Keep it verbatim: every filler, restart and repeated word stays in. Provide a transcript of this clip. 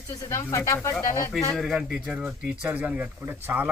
చూసేద్దాం ఫటాఫట్. Office wear కానీ టీచర్ టీచర్స్ కానీ కట్టుకుంటే చాలా.